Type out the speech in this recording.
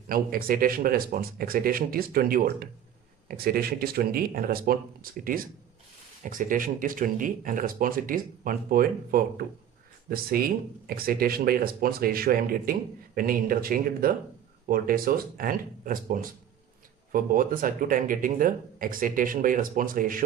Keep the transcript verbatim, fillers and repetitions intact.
Now excitation by response. Excitation it is twenty volt. Excitation it is twenty and response it is excitation it is twenty and response it is one point four two. The same excitation by response ratio I am getting when I interchanged the voltage source and response. For both the circuit I am getting the excitation by response ratio.